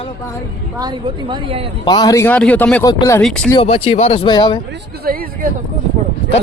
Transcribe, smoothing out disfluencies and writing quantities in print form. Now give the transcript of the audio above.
પહારી ગાંઠિયો તમે કોઈ પેલા રિક્સ લ્યો, પછી પારસભાઈ આવે. રિસ્ક છે ઈ જ કે તો કૂદ પડો.